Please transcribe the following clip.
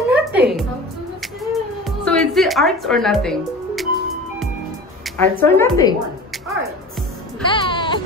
Nothing. So is it arts or nothing? Arts or nothing? Arts.